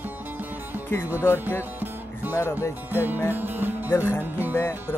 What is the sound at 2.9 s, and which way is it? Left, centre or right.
Music, right.